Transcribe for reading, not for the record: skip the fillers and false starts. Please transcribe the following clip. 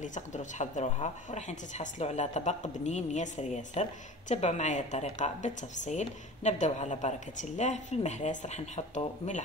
اللي تقدروا تحضروها وراح تتحصلوا على طبق بنين ياسر ياسر. تبعوا معايا الطريقة بالتفصيل. نبداو على بركة الله. في المهراس راح نحطوا ملعقة.